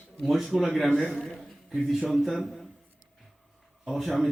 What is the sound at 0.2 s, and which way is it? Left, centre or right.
A man's voice, centre.